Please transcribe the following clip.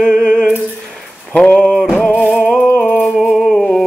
Փառաւոր։